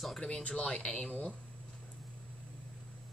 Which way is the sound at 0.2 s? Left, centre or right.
Left.